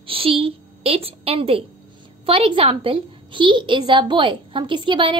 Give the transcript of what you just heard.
She, it and they. For example, he is a boy. हम किसके बारे में